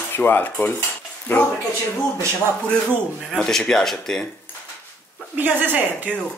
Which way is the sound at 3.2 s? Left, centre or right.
Centre.